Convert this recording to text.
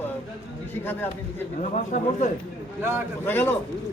কৃষিখাতে আপনি নিজের বোঝা গেল?